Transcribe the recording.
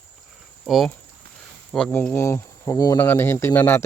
Oh, wag mo nang anihin, tingnan natin.